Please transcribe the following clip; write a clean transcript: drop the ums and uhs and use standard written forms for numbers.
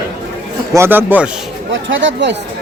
কয় দাঁত বয়স? 6 দাঁত বয়স।